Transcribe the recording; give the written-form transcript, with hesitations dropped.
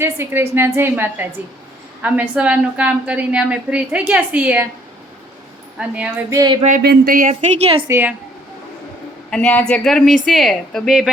જય શ્રી કૃષ્ણ, જય માતાજી. અમે સવારનું કામ કરીને અમે ફ્રી થઈ ગયા છીએ અને હવે બે ભાઈ બહેન તૈયાર થઈ ગયા છે. અને આજે ગરમી છે તો બે ભાઈ.